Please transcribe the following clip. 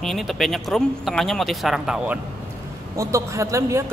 Ini tepiannya chrome, tengahnya motif sarang tawon. Untuk headlamp dia